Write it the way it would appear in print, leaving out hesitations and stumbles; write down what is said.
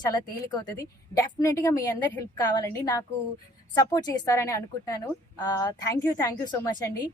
చాలా తేలికవుతుంది. డెఫినెట్గా మీ అందరి హెల్ప్ కావాలండి. నాకు సపోర్ట్ చేస్తారని అనుకుంటున్నాను. Thank you so much అండి.